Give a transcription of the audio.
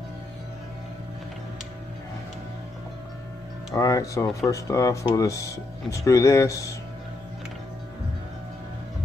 Alright, so first off, we'll just unscrew this.